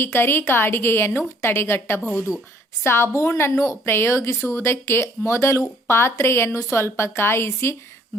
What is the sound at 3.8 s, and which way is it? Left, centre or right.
Speech, left.